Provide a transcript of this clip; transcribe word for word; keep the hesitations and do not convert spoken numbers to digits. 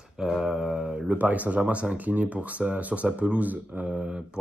Euh, le Paris Saint-Germain s'est incliné pour sa, sur sa pelouse euh, pour